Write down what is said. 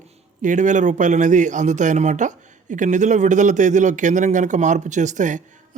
7,000 రూపాయలు అనేది అందుతాయన్నమాట. ఇక నిధుల విడుదల తేదీలో కేంద్రం కనుక మార్పు చేస్తే